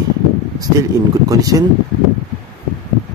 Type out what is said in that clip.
Still in good condition.